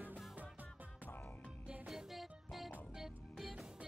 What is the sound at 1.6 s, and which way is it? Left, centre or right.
Music, right.